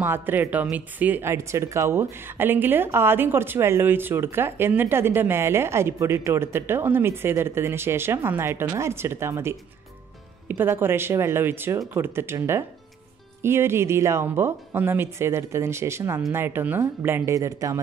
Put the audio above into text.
മാത്രമേ കേട്ടോ മിക്സി അടിച്ചെടുക്കാവൂ. അല്ലെങ്കിൽ ആദ്യം കുറച്ച് വെള്ളം ഒഴിച്ചു കൊടുക്കുക, എന്നിട്ട് അതിന്റെ മേലെ അരിപ്പൊടി ഇട്ട് കൊടുത്തിട്ട് ഒന്ന് മിക്സ് ചെയ്തെടുത്തതിന് ശേഷം നന്നായിട്ടൊന്ന് അരിച്ചെടുത്താൽ മതി. ഇപ്പോൾ ഇതാ കുറേശ്ശെ വെള്ളം ഒഴിച്ച് കൊടുത്തിട്ടുണ്ട്. ഈ ഒരു രീതിയിലാവുമ്പോൾ ഒന്ന് മിക്സ് ചെയ്തെടുത്തതിന് ശേഷം നന്നായിട്ടൊന്ന് ബ്ലെൻഡ് ചെയ്തെടുത്താൽ മതി.